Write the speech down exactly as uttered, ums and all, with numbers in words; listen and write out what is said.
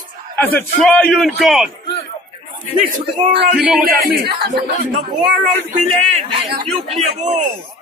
As a triune God. This world will Do you know what that end. Means? The world will end in nuclear war.